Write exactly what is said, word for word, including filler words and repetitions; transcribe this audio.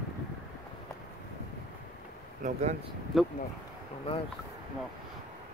No guns? Nope. No. No knives? No.